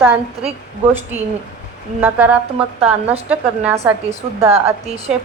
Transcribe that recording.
तांत्रिक गोष्टी नकारात्मकता नष्ट करण्यासाठी सुद्धा अतिशय.